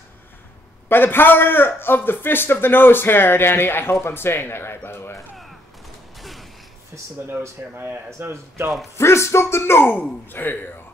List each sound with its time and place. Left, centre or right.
0.8 s a man's voice: left
5.3 s fusillade: centre
6.1 s a sound: centre
6.9 s speech: right
8.9 s a man's voice: left